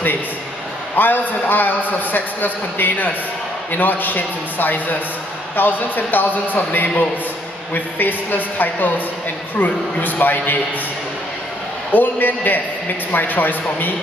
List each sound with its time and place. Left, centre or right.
0.9 s a man's voice: left
11.9 s a man's voice: left